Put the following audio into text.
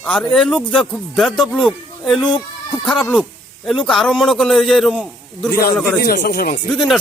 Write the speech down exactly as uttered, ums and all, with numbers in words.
আর এই লোক যে খুব বেদব লোক, এই লোক খুব খারাপ লোক, এই লোক আরো মনে করেন এই যে এরকম দুর্ঘটনা করেছে। সংসার ভাঙছে। দুই তিনটা।